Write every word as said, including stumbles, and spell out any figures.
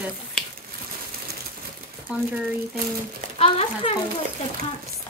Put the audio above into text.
This plunger-y thing. Oh, that's kind of like the pumps.